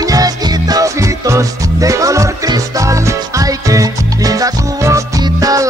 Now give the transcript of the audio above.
Muñequita, ojitos de color cristal, ay, qué linda tu boquita.